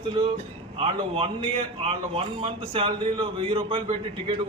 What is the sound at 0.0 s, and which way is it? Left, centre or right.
A man's voice, right.